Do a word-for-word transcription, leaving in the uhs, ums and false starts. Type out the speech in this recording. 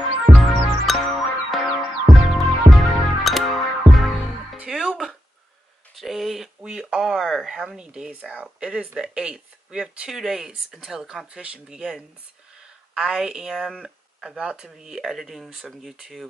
Tube. Today we are, how many days out? It is the eighth. We have two days until the competition begins. I am about to be editing some YouTube.